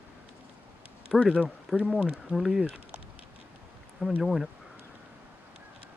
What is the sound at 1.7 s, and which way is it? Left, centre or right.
Speech, centre.